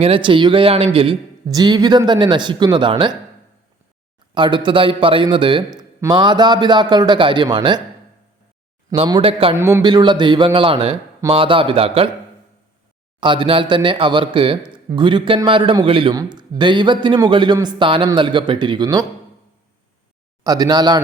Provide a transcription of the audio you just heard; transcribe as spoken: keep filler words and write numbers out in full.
ഇങ്ങനെ ചെയ്യുകയാണെങ്കിൽ ജീവിതം തന്നെ നശിക്കുന്നതാണ്. അടുത്തതായി പറയുന്നത് മാതാപിതാക്കളുടെ കാര്യമാണ്. നമ്മുടെ കൺമുമ്പിലുള്ള ദൈവങ്ങളാണ് മാതാപിതാക്കൾ. അതിനാൽ തന്നെ അവർക്ക് ഗുരുക്കന്മാരുടെ മുകളിലും ദൈവത്തിന് മുകളിലും സ്ഥാനം നൽകപ്പെട്ടിരിക്കുന്നു. അതിനാലാണ്.